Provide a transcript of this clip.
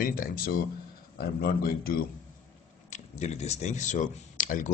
Many times, so I'm not going to delete this thing. So I'll go.